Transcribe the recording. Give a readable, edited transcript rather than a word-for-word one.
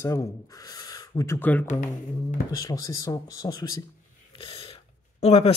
Ça, où tout colle, quoi. On peut se lancer sans souci. On va passer.